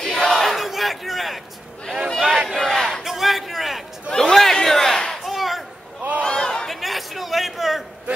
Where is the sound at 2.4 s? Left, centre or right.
Centre.